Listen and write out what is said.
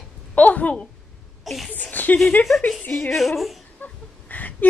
Oh, excuse you.